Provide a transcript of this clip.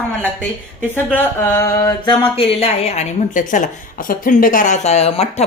सामान लागतंय ते सगळं जमा केलेलं आहे. आणि म्हटलं चला, असा थंडगार असा मठ्ठा.